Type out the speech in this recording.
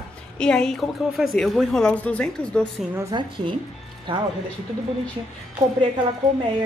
E aí, como que eu vou fazer? Eu vou enrolar os 200 docinhos aqui, tá? Ó, já deixei tudo bonitinho. Comprei aquela colmeia.